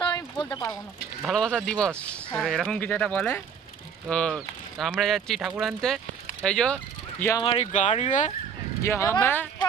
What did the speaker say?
আমি বলতে পারবো না। ভালোবাসার দিবস এরকম কিছু একটা বলে। তো আমরা যাচ্ছি ঠাকুর আনতে। এই যে ইয়ে हमारी गाड़ी है, ये हम है।